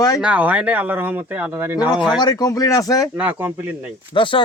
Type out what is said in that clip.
না, হয় নাই, আল্লাহর রহমতে, আল্লাহ জানি নাও হয়। কোনো খামারি কমপ্লেন আছে? না, কমপ্লেন নাই। দর্শক।